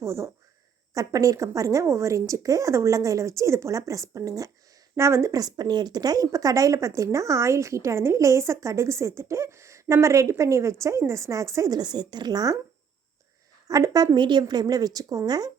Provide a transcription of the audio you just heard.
போதும். கட் பண்ணியிருக்கேன் பாருங்கள் ஒவ்வொரு இன்ச்சுக்கு. அதை உள்ளங்கையில் வச்சு இது போல் ப்ரெஸ் பண்ணுங்கள். நான் வந்து ப்ரெஸ் பண்ணி எடுத்துட்டேன். இப்போ கடாயில் பார்த்திங்கன்னா ஆயில் ஹீட்டாக இருந்து லேசாக கடுகு சேர்த்துட்டு நம்ம ரெடி பண்ணி வச்ச இந்த ஸ்நாக்ஸை இதில் சேர்த்துடலாம். அடுப்பை மீடியம் ஃப்ளேமில் வச்சுக்கோங்க.